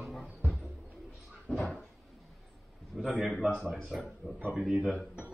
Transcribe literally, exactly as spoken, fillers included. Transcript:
It was only open last night, so it'll probably need a.